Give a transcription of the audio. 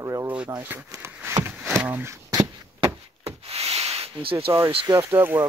Rail really nicely. You can see it's already scuffed up where I